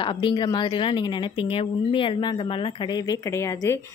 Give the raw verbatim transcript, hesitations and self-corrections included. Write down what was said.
அப்படிங்கிற மாதிரிலாம் நீங்கள் நினைப்பீங்க. உண்மையாலுமே அந்த மாதிரிலாம் கிடையவே கிடையாது.